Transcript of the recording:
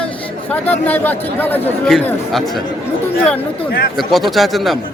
সাদাত নাই বা খিল ফেলাইছে। খিল, আচ্ছা। নতুন জোয়ান, নতুন। তা কত চাচ্ছেন দাম?